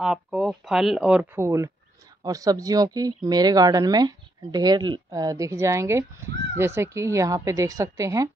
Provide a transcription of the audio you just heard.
आपको फल और फूल और सब्जियों की मेरे गार्डन में ढेर दिख जाएंगे। जैसे कि यहाँ पे देख सकते हैं।